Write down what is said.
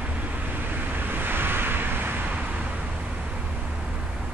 (no speech)